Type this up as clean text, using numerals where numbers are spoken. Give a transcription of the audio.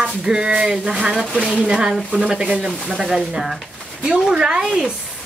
At girl, nahanap ko na yung hinahanap ko na matagal na matagal na. Yung rice!